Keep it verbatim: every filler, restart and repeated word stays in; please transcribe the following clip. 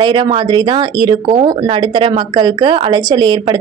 மாதிரி தான் இருக்கும். நடுத்தர மக்களுக்கு அலைச்சல் ஏற்படுத்த.